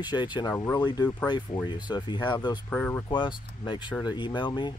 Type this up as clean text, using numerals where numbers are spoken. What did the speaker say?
Appreciate you, and I really do pray for you. So if you have those prayer requests, make sure to email me.